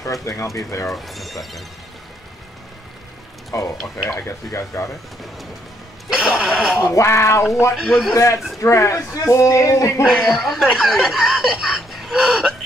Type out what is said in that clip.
Sure thing, I'll be there in a second. Oh, okay, I guess you guys got it. Wow, what was that strat? He was just standing there. I'm like, wait.